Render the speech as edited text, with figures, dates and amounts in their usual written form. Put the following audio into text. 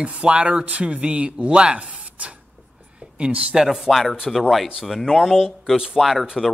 Flatter to the left instead of flatter to the right. So the normal goes flatter to the